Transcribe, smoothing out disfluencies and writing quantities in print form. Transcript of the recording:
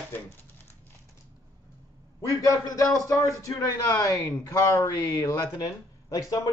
We've got for the Dallas Stars a 299, Kari Lehtonen. Like somebody.